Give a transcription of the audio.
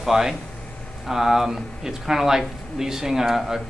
It's kind of like leasing a